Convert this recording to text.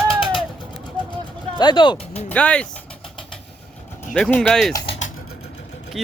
তাই তো গাইস, দেখুন গাইস।